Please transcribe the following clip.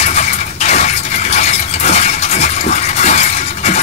(no speech)